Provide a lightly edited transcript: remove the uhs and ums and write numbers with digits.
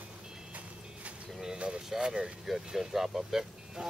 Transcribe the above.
Give it another shot, or are you good? You gonna drop up there?